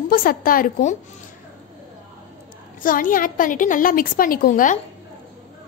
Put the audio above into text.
ரொம்ப சத்தாக இருக்கும். So honey add பண்ணிவிட்டு நல்லா மிக்ஸ் பண்ணிக்கோங்க.